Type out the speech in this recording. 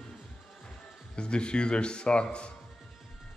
This diffuser sucks.